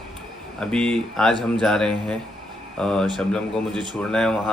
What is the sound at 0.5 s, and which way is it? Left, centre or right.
Speech, centre.